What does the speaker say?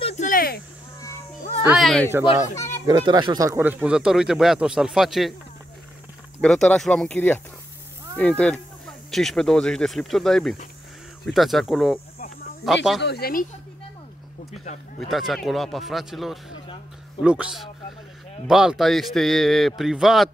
Suntem aici la grătărașul ăsta corespunzător. Uite, băiatul ăsta îl face. Grătărașul l-am închiriat. E între el 15-20 de fripturi, dar e bine. Uitați acolo apa. Uitați acolo apa, fraților. Lux. Balta este privat.